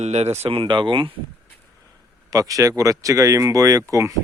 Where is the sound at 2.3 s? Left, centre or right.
Right.